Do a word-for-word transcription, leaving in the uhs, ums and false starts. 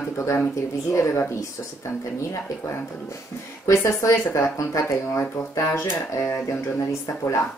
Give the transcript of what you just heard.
Programmi televisivi aveva visto? settantamilaquarantadue. Questa storia è stata raccontata in un reportage eh, di un giornalista polacco.